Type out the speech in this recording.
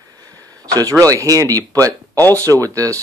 So it's really handy, but also with this,